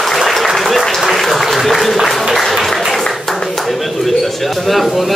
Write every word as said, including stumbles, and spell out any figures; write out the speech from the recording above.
באמת עובד קשה. שנה האחרונה.